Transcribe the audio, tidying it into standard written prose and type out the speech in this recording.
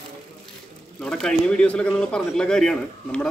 നമ്മുടെ കഴിഞ്ഞ വീഡിയോസിലൊക്കെ നമ്മൾ പറഞ്ഞിട്ടുള്ള കാര്യമാണ്, നമ്മുടെ